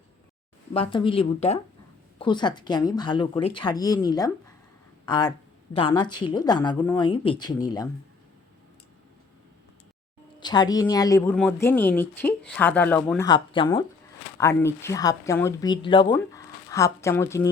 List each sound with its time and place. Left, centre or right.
0.7 s speech: centre
10.4 s speech: centre